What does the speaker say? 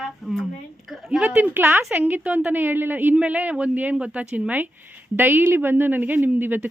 ಇವತ್ತಿನ ಕ್ಲಾಸ್ ಹೆಂಗಿತ್ತು ಅಂತಲೇ ಹೇಳಲಿಲ್ಲ. ಇನ್ಮೇಲೆ ಒಂದು ಏನು ಗೊತ್ತಾ ಚಿನ್ಮಯ್, ಡೈಲಿ ಬಂದು ನನಗೆ ನಿಮ್ದು ಇವತ್ತು.